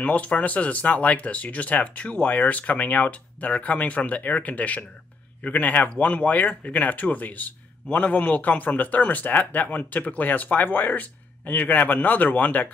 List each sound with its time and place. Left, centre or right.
0.0 s speech: left